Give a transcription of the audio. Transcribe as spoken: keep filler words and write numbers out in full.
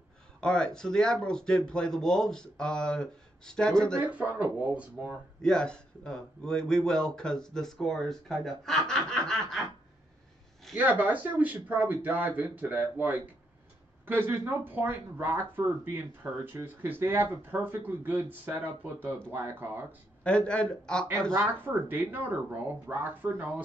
All right, so the Admirals did play the Wolves. Uh, stats of the Do we make fun of the Wolves more? Yes, uh, we, we will, because the score is kind of. Yeah, but I say we should probably dive into that, like, because there's no point in Rockford being purchased because they have a perfectly good setup with the Blackhawks. And and uh, And Rockford, they know their role. Rockford knows.